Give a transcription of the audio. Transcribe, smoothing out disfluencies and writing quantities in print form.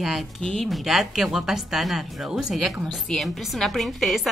Y aquí, mirad qué guapa está Ana Rose. Ella, como siempre, es una princesa.